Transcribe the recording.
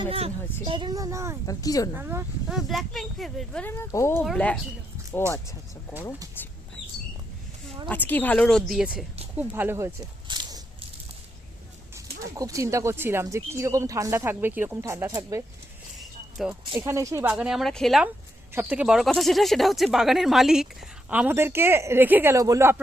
Matching হয়েছে। তাই জন্য নয়। তাহলে কি জন্য? আমার black pink favourite, but আমার ও ব্ল্যাক, ও আচ্ছা আচ্ছা, গরম হচ্ছে। আজকেই ভালো রোদ দিয়েছে, খুব ভালো হয়েছে। খুব চিন্তা করছিলাম যে কীরকম ঠান্ডা থাকবে, কীরকম ঠান্ডা থাকবে। তো এখানে সেই বাগানে আমরা খেলাম। সব থেকে বড় কথা যেটা, সেটা হচ্ছে বাগানের মালিক আমাদেরকে রেখে গেল, বললো।